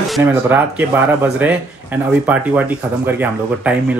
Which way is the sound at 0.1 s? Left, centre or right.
Centre.